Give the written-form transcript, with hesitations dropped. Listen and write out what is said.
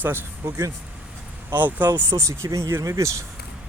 Bugün 6 Ağustos 2021.